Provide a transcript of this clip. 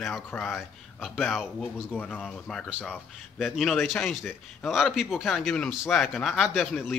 Outcry about what was going on with Microsoft, that, you know, they changed it. And a lot of people were kind of giving them slack, and I definitely